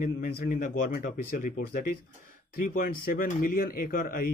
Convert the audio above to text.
mentioned in the government official reports, that is 3.7 million acre a